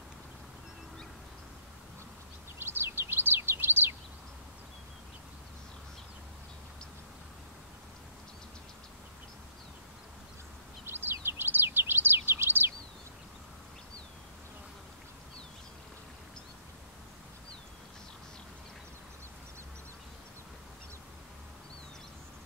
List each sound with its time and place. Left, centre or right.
2.6 s bird: right
10.9 s bird: right